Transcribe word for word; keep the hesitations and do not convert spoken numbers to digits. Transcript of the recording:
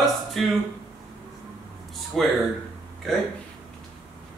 Plus two squared, okay?